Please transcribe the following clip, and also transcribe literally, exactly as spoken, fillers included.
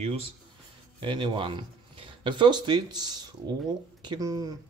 Use anyone. At first it's looking.